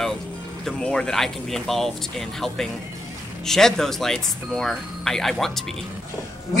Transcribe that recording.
The more that I can be involved in helping shed those lights, the more I want to be.